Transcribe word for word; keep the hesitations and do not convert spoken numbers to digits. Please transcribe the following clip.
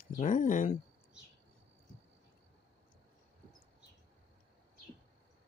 Come on.